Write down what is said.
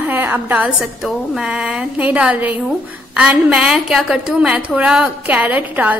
है आप डाल सकते हो, मैं नहीं डाल रही हूँ। एंड मैं क्या करती हूँ, मैं थोड़ा कैरेट डाल।